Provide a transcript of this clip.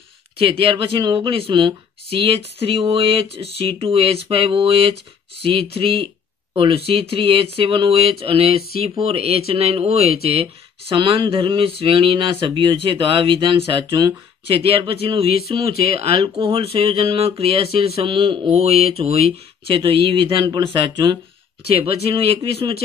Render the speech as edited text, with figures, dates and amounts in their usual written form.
છે. ત્યાર પછીનું 19મું, CH3OH, C2H5OH, C3 ઓલું C3H7OH અને C4H9OH એ સમાન ધર્મી શ્રેણીના સભ્યો છે. તો આ વિધાન સાચું છે. ત્યાર પછીનું 20મું છે, આલ્કોહોલ સંયોજનમાં ક્રિયાશીલ સમૂહ OH હોય છે. તો એ વિધાન પણ સાચું છે. પછીનું 21મું છે.